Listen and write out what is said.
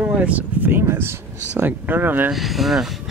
Why it's so famous. It's like, I don't know, man. I don't know.